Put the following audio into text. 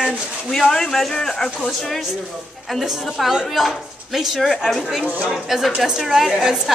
And we already measured our coasters, and this is the pilot wheel. Make sure everything is adjusted right and it's tight.